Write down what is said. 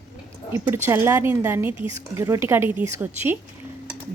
ఇప్పుడు చల్లారిన దాన్ని రోటికాడికి తీసుకొచ్చి.